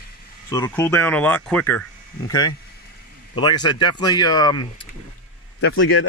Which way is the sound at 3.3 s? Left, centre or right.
Centre.